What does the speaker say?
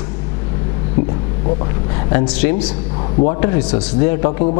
And streams, water resources. They are talking about.